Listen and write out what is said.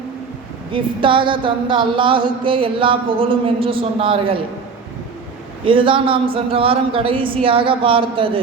கிஃப்டாக தந்த அல்லாஹுக்கே எல்லா புகழும் என்று சொன்னார்கள். இதுதான் நாம் சென்ற வாரம் கடைசியாக பார்த்தது.